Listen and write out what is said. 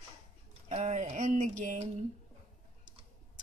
In the game.